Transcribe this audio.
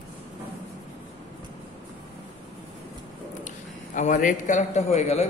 আমার রেড কালারটা হয়ে গেল।